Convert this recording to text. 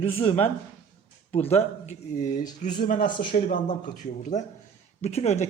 Lüzumen burada, lüzumen aslında şöyle bir anlam katıyor burada. Bütün örnek.